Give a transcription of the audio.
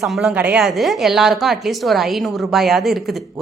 சம்பளம் கிடையாது. எல்லாருக்கும் அட்லீஸ்ட் ஒரு 500 ரூபாயாவது இருக்குது.